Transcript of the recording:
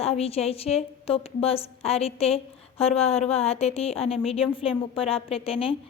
આવી જાય છે. તો બસ આ રીતે હળવા હળવા હાથેથી અને મીડિયમ ફ્લેમ ઉપર આપણે તેને.